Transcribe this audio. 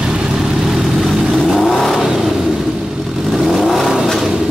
(no speech)